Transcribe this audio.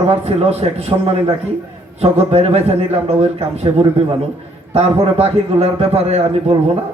ছিল, সে একটা সম্মানী নাকি শওকত বাইরে বাইসে নিলে আমরা welcome, সে মুরব্বী মানুষ। তারপরে বাকিগুলোর ব্যাপারে আমি বলবো না।